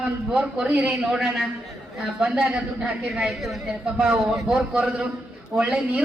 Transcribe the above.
ಒಂದು ಬೋರ್ ಕೊರೀರಿ ನೋಡೋಣ, ಬಂದಾಗ ದುಡ್ಡು ಹಾಕಿದ್ರೆ ಆಯ್ತು ಅಂತೇಳಿ. ಪಾಪ ಬೋರ್ ಕೊರೆದ್ರು, ಒಳ್ಳೆ ನೀರು.